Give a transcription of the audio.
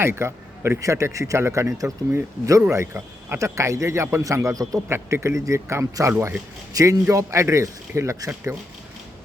ऐका, rickshaw taxi चालकाने तर तुम्ही जरूर ऐका. आता कायदे जे आपण सांगत होतो, प्रॅक्टिकली जे काम चालू आहे, change of address हे लक्षात ठेवा.